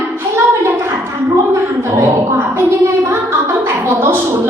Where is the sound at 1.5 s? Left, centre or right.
Right.